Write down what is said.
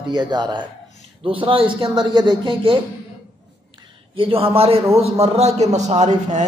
दिया जा रहा है। दूसरा, इसके अंदर ये देखें कि ये जो हमारे रोज़मर्रा के मसारिफ़ हैं,